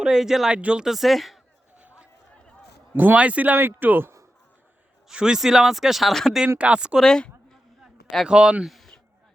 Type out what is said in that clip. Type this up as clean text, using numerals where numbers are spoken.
এই যে লাইট জ্বলতেছে। ঘুমাইছিলাম একটু, শুইছিলাম আজকে সারাদিন কাজ করে, এখন।